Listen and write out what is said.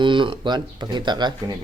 Kuan, pakita ka. Kini.